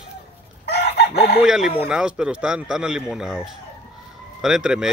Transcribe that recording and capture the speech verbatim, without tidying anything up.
No muy alimonados, pero están, están alimonados. Están entre medio.